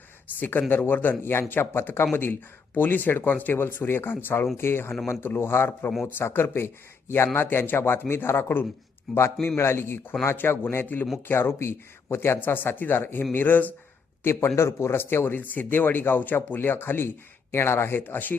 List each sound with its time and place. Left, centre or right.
0.3 s speech: left
14.3 s speech: left